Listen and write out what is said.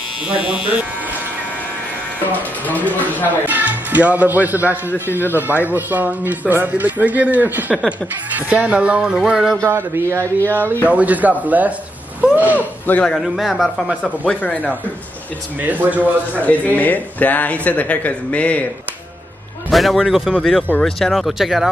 It's like 1:30. Some people just have like. Y'all, the boy Sebastian's listening to the Bible song. He's so happy. Look at him. Stand alone, the word of God, the B-I-B-L-E. Y'all, we just got blessed. Woo! Looking like a new man. About to find myself a boyfriend right now. It's mid. It's mid? Damn, he said the haircut's mid. Right now, we're gonna go film a video for Roy's channel. Go check that out.